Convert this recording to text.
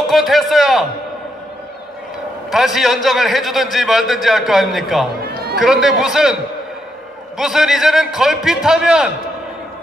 했어야 다시 연장을 해주든지 말든지 할 거 아닙니까? 그런데 무슨 이제는 걸핏하면.